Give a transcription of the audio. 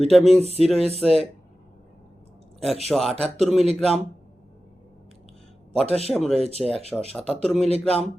Vitamin C রয়েছে 178 milligram, potassium রয়েছে 177 milligram.